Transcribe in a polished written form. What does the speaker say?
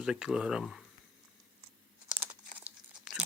За кілограм.